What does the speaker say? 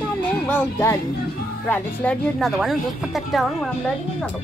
Down there, well done. Right, let's load you another one. I'll just put that down while I'm loading another one.